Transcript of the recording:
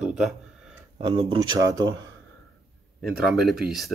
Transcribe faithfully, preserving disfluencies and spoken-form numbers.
Hanno bruciato entrambe le piste.